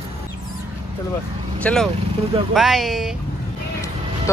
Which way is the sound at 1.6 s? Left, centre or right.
Centre.